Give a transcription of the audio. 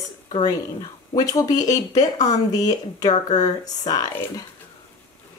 Green, which will be a bit on the darker side.